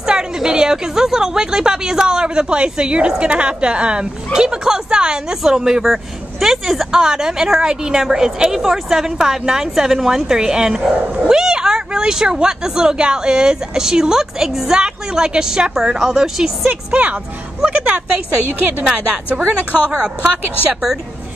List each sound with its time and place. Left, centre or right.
0.0 s a woman's voice: centre
16.6 s speech: right
17.6 s speech: centre
18.5 s a woman's voice: right